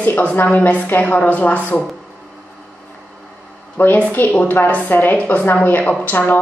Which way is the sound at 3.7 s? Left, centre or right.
Left.